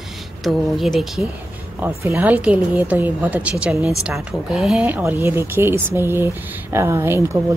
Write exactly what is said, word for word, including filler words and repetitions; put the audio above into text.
तो ये देखिए, और फ़िलहाल के लिए तो ये बहुत अच्छे चलने स्टार्ट हो गए हैं। और ये देखिए इसमें ये आ, इनको बोल।